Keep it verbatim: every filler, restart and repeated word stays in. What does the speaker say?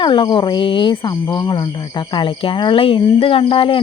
ഉള്ള കുറേ സംഭവങ്ങളുണ്ട് കേട്ടോ. കളിക്കാനുള്ള എന്ത് കണ്ടാലും.